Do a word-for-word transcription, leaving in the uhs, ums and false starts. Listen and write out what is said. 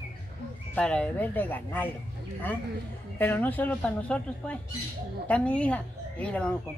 Para deber de ganarlo. ¿Ah? Pero no solo para nosotros, pues. Está mi hija, y le vamos a comprar.